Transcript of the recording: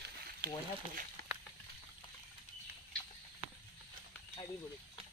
പോയാ പോയി. അടിപൊളി.